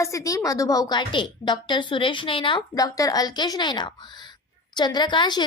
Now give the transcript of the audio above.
उपस्थिती मधुभाऊ काटे, doctor Suresh नैनाव, doctor Alkesh नैनाव, Chandrakant.